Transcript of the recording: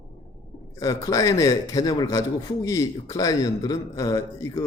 클라인의 개념을 가지고 후기 Kleinian들은 이거.